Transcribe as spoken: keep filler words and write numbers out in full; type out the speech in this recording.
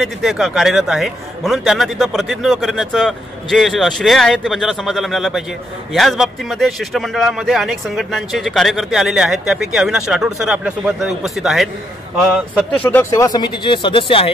तिथे का- कार्यरत आहे, म्हणून त्यांना तिथं प्रतिनिधित्व करण्याचं जे श्रेय आहे ते बंजारा समाजाला मिळालं पाहिजे. याच बाबतीमध्ये शिष्टमंडळामध्ये अनेक संघटनांचे जे कार्यकर्ते आलेले आहेत, त्यापैकी अविनाश राठोड सर आपल्यासोबत उपस्थित आहेत. अ, सत्यशोधक सेवा समितीचे सदस्य आहेत.